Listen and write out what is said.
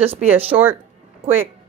Just be a short, quick